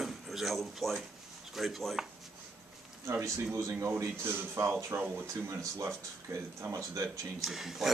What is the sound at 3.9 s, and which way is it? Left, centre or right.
A man's voice, right.